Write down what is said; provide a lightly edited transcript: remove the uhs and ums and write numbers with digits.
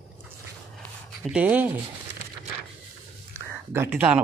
అంటే గట్టిదాన.